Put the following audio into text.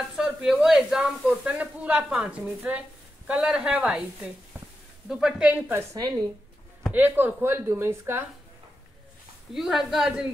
700 रुपये। वो है जाम कॉटन, पूरा 5 मीटर, कलर है व्हाइट, दुपट्टे इन पर है नहीं। एक और खोल दूं मैं इसका। यू है गाजरी।